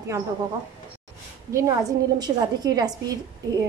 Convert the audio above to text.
आप लोगों को। ये नाज़रीन नीलम शहज़ादी की रेसिपी।